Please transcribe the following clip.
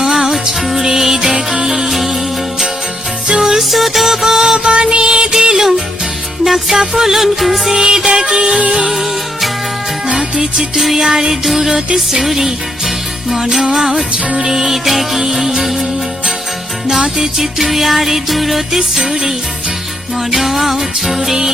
Aoj pure degi. Sul sudobo bani dilung, naksa phulun guje degi. No teji tui are durote suri, mono aoj pure degi. No teji tui are durote suri, mono aoj pure.